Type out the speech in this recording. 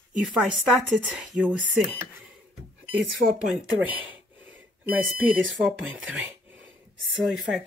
If I start it, you will see it's 4.3. My speed is 4.3. So if I